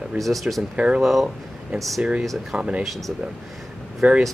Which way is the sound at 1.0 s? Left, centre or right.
Centre.